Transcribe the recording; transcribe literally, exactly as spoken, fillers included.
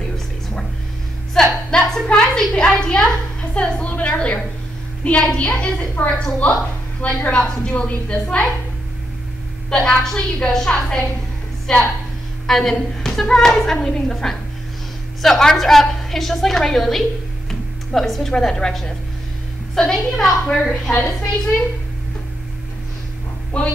You have space for. So that surprise leap, the idea, I said this a little bit earlier, the idea is for it to look like you're about to do a leap this way, but actually you go chasse, step, and then surprise, I'm leaping the front. So arms are up, it's just like a regular leap, but we switch where that direction is. So thinking about where your head is facing, when we